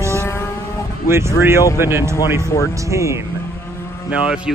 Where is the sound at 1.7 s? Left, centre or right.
Centre.